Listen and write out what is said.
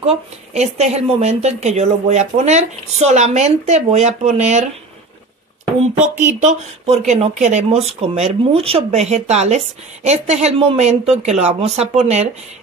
Este es el momento en que yo lo voy a poner. Solamente voy a poner un poquito porque no queremos comer muchos vegetales. Este es el momento en que lo vamos a poner.